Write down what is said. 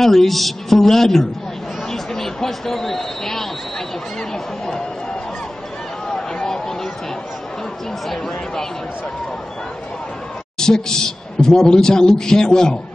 Carries for Radnor. He's going to be pushed over down at the 44 of Marple Newtown. 13 seconds remaining. 6 of Marple Newtown, Luke Cantwell.